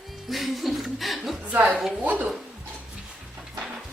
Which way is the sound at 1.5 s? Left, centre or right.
Right.